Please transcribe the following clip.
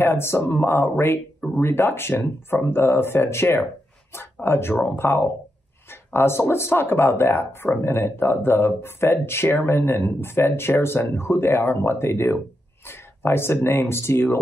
Had some rate reduction from the Fed chair, Jerome Powell. So let's talk about that for a minute, the Fed chairman and Fed chairs and who they are and what they do. If I said names to you